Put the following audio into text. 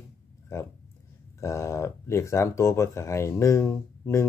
ครับ ก็เลขสามตัวเพิ่นก็ให้ 1 1